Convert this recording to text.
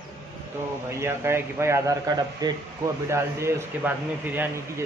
तो भैया का है कि भाई आधार कार्ड अपडेट को अभी डाल दिए, उसके बाद में फिर यानी कि।